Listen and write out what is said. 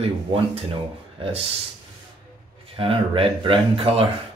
Really want to know. It's kind of red-brown colour.